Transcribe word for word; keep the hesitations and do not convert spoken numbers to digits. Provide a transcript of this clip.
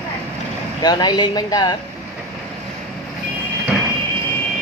ដល់ណៃលេងមិញតើ?